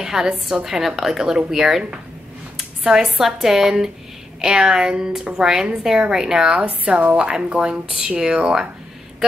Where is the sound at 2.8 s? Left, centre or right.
Centre.